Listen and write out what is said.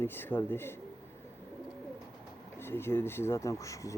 İkisi kardeş. Şekeri dişi zaten kuş güzel.